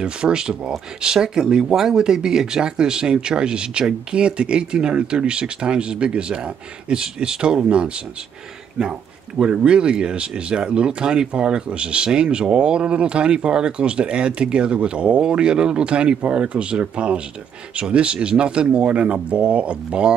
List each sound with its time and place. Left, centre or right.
0.0 s speech: centre